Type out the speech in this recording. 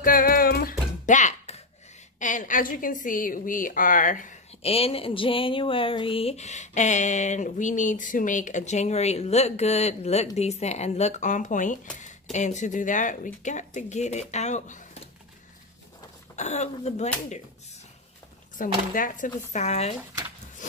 Welcome back. And as you can see, we are in January and we need to make a January look good, look decent, and look on point. And to do that, we got to get it out of the blenders. So move that to the side.